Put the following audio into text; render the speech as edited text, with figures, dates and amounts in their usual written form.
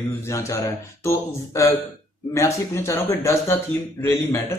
देना चाह रहा है। तो मैं आपसे पूछना चाह रहा हूँ कि does the theme really matter?